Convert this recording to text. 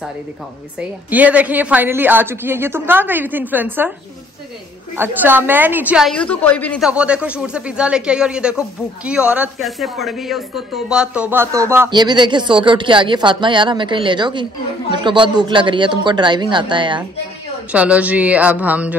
सारी दिखाऊंगी, सही है। ये देखिए, ये फाइनली आ चुकी है। ये तुम कहाँ गई हुई थी इन्फ्लुएंसर? अच्छा, मैं नीचे आई हूँ तो कोई भी नहीं था। वो देखो शूट से पिज्जा लेके आई, और ये देखो भूखी औरत कैसे पड़ गई है उसको, तोबा तोबा तोबा। ये भी देखे सो के उठ के आ गई। फातिमा यार हमें कहीं ले जाओगी, मुझको बहुत भूख लग रही है, तुमको ड्राइविंग आता है यार। चलो जी अब हम जो